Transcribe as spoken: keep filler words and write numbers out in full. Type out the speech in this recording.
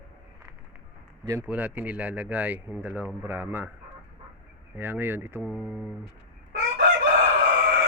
Diyan po natin ilalagay yung dalawang Brahma. Kaya ngayon itong